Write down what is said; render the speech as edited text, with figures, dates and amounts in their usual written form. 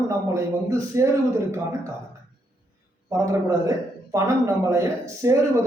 நம்மளை வந்து சேருவதற்கான காலங்கள். மறந்துடக்கூடாது. பணம் நம்மளைய சேருவதற்கு.